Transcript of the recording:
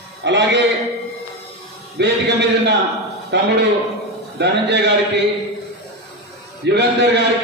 అలాగే వేదిక మీద ఉన్న తమ్ముడు ధనంజయ్ గారికి, యుగంధర్ గారికి.